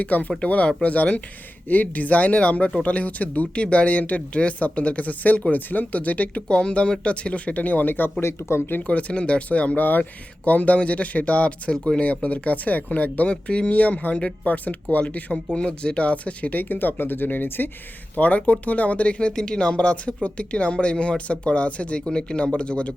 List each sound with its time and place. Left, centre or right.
0.0 s speech: left
1.7 s speech: left
6.5 s speech: left
8.2 s speech: left
8.9 s speech: left
11.7 s speech: left
12.2 s speech: left
13.3 s speech: left
15.5 s speech: left
18.2 s speech: left
19.4 s speech: left